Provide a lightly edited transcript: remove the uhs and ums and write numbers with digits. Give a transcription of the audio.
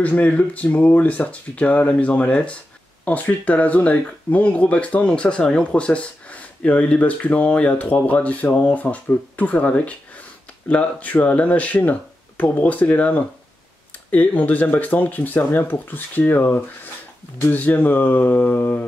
Je mets le petit mot, les certificats, la mise en mallette. Ensuite, tu as la zone avec mon gros backstand, donc ça c'est un Ion Process. Il est basculant, il y a trois bras différents, enfin je peux tout faire avec. Là, tu as la machine pour brosser les lames et mon deuxième backstand qui me sert bien pour tout ce qui est deuxième.